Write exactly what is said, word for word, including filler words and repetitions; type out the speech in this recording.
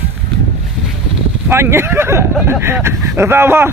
អញទៅមក។